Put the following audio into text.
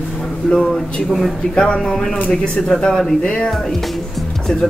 Los chicos me explicaban más o menos de qué se trataba la idea y se trataba.